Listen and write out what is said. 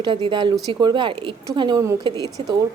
দিদা লুচি করবে, আর একটুখানি ওর মুখে দিয়েছি, তো ওর।